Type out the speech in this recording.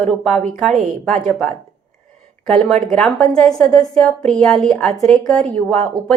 स्वरूपा विखाळे भाजपात. कलमठ ग्रामपंचायत सदस्य प्रियाली आचरेकर युवा.